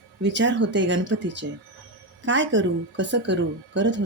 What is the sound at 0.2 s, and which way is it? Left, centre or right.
Speech, right.